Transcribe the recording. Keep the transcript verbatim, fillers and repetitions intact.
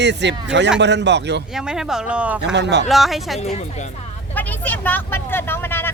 ที่สิบเขายังบ่ทันบอกอยู่ ยังไม่ให้บอกรอ ยังบ่ทันบอก รอให้ชัดเจน วันที่สิบน้องมันเกิดน้องมานานะ.